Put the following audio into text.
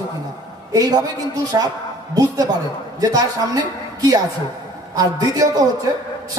কিনা। এইভাবে কিন্তু সাপ বুঝতে পারে যে তার সামনে কি আছে। আর দ্বিতীয়ত হচ্ছে,